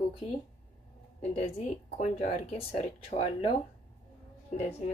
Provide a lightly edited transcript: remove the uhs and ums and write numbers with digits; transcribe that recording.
Cookie እንደዚህ ቆንጆ አድርጌ ሰርቸዋለሁ። እንደዚህ።